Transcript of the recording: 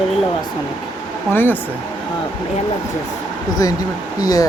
শরীরেও আছে অনেক। অনেক আছে। হ্যাঁ, অ্যালার্জি আছে। তো অ্যান্টিবায়োটিক।